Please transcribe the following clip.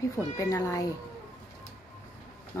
พี่ฝนเป็นอะไร